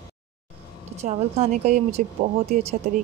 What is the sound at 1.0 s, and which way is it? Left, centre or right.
A woman's voice, right.